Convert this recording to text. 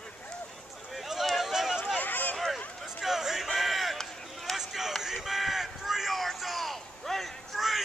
Let's go, He-Man! Let's go, He-Man! 3 yards off! 3.